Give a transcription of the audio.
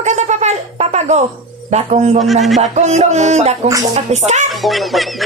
Kanta, Papa, Papa, go. Bakong gong ng bakong dong, dakong apiskat.